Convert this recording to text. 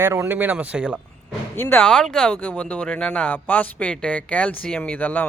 வேறு ஒன்றுமே நம்ம செய்யலாம். இந்த ஆல்காவுக்கு வந்து ஒரு என்னென்னா பாஸ்பேட்டு, கால்சியம் இதெல்லாம்.